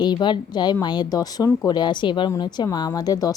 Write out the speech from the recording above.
এইবার যাই মায়ের দর্শন করে আসি। এবার মনে হচ্ছে মা আমাদের দর্শন।